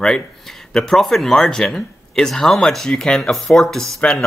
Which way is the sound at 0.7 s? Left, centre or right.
Centre.